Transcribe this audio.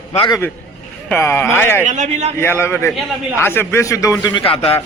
माग बी. हा, आहे, आहे. याला बी लागलं. याला बी. याला बी लागलं. असं बेशुद्ध होऊन तुम्ही खाता.